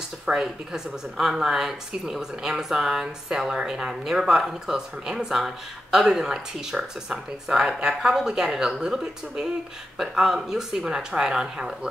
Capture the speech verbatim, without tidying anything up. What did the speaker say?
Just afraid because it was an online, excuse me, it was an Amazon seller, and I've never bought any clothes from Amazon other than like t-shirts or something. So I, I probably got it a little bit too big, but um, you'll see when I try it on how it looks.